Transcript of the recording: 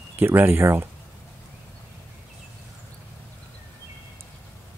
Get ready, Harold.